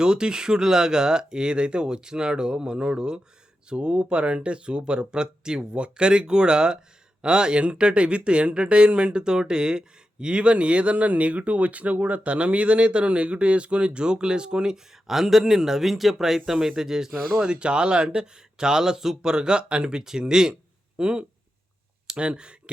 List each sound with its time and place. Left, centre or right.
0.0 s speech: centre